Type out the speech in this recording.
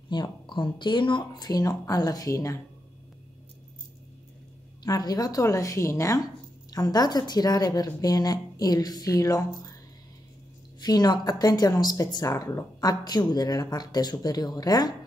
Io continuo fino alla fine. Arrivato alla fine, andate a tirare per bene il filo fino, attenti a non spezzarlo, a chiudere la parte superiore.